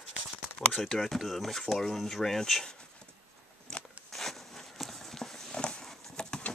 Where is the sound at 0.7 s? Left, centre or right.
Centre.